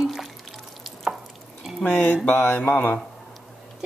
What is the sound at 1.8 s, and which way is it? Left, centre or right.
Mantra, left.